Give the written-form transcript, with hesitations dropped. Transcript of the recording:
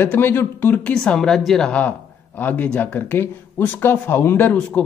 भारत में जो तुर्की साम्राज्य रहा आगे जाकर के, उसका फाउंडर उसको